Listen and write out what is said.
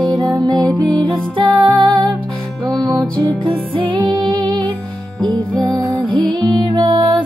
I may be disturbed, but won't you concede? Even heroes.